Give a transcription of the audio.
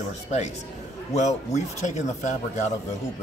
Space. Well, we've taken the fabric out of the hoop.